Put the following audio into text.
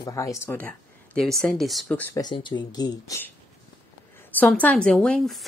The highest order. They will send a spokesperson to engage. Sometimes and when